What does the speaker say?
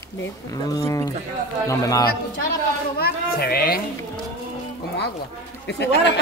No, hombre, nada. La cuchara para probar. Se ve como agua.